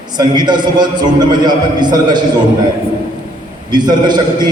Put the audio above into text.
संगीतासोबत जोडणं म्हणजे आपण निसर्गाशी जोडणं आहे. निसर्ग शक्ती.